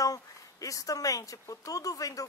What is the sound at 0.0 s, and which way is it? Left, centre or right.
Speech, left.